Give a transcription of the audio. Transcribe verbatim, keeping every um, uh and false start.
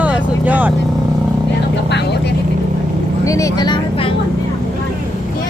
สุดยอด กระเป๋า นี่นี่จะเล่าให้ฟัง